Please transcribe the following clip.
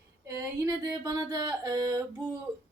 Yine de bana da bu